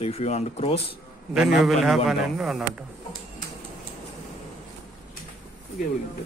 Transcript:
So if you want to cross, then you will have one in, one out.